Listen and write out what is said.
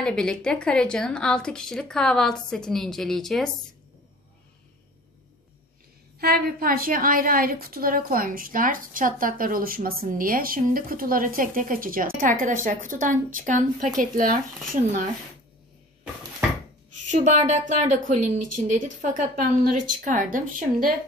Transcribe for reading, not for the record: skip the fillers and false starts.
Birlikte Karaca'nın 6 kişilik kahvaltı setini inceleyeceğiz. Her bir parçayı ayrı ayrı kutulara koymuşlar, çatlaklar oluşmasın diye. Şimdi kutuları tek tek açacağız. Evet arkadaşlar, kutudan çıkan paketler şunlar. Şu bardaklar da kolinin içindeydi fakat ben bunları çıkardım. Şimdi